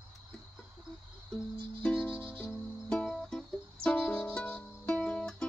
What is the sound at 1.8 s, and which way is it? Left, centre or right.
Music, left.